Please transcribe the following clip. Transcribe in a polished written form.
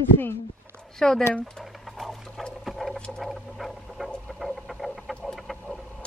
Show them.